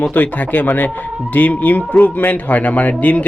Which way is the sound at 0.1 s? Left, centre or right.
Left.